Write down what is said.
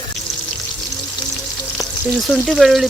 ಇದು ಶುಂಠಿ ಬೆಳ್ಳುಳ್ಳಿ.